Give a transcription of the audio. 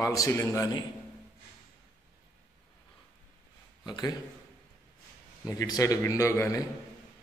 Fall ceiling కానీ. Okay, మీకు ఇటు సైడ్ విండో కానీ.